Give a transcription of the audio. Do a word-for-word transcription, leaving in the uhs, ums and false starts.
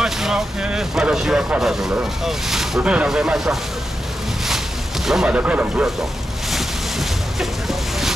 莫阁收啊，看头前落。有买人家莫走，有买的客人不要走。